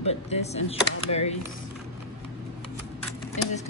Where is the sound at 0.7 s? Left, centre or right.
Centre.